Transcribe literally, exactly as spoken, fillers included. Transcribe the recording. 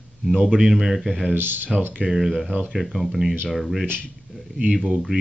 Nobody in America has health care. The healthcare companies are rich, evil, greedy.